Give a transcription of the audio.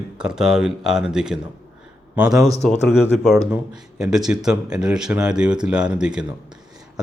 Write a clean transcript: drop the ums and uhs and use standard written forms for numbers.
കർത്താവിൽ ആനന്ദിക്കുന്നു. മാതാവ് സ്തോത്രഗീതത്തിൽ പാടുന്നു, എന്റെ ചിത്തം എന്റെ രക്ഷകനായ ദൈവത്തിൽ ആനന്ദിക്കുന്നു.